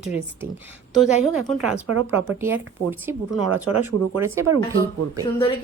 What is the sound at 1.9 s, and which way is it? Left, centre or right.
Speech, right.